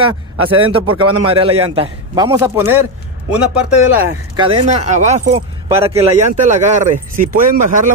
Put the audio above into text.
Hacia adentro porque van a madrear la llanta. Vamos a poner una parte de la cadena abajo para que la llanta la agarre. Si pueden bajarla.